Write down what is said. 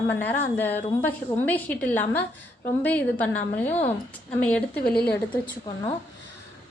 மணி நேரம் அந்த ரொம்ப ரொம்ப ஹீட் இல்லாமல் ரொம்ப இது பண்ணாமலையும் நம்ம எடுத்து வெளியில் எடுத்து வச்சுக்கணும்.